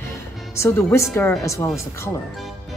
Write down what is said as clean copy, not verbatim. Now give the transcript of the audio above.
So the whisker as well as the color.